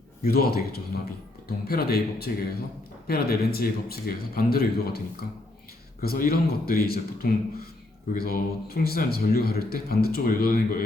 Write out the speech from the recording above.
유도가 되겠죠. 전압이 보통 패러데이 법칙에 의해서, 패러데이 렌츠의 법칙에 의해서 반대로 유도가 되니까. 그래서 이런 것들이 이제 보통 여기서 통신선에서 전류가 흐를 때 반대쪽으로 유도되는 거에.